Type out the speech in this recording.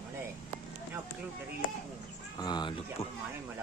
Nyoe klub dari Leupung. Ah, Leupung.